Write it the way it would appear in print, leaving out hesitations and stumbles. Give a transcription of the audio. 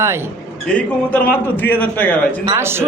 ভাই। এই কবুতর মাত্র 2000 টাকা ভাই, চিন্তা করছেন?